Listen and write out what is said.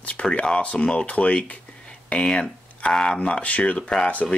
It's a pretty awesome little tweak, and I'm not sure the price of